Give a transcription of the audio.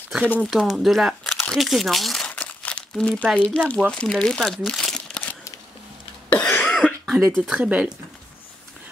Très longtemps de la précédente. N'oubliez pas d'aller de la voir si vous ne l'avez pas vue. Elle était très belle.